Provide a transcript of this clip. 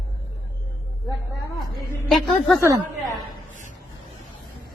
ट्रॅक्टरच फसवलं.